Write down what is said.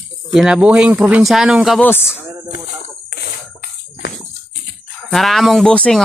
Kinabuhing probinsyanong kabos. Naramong busing.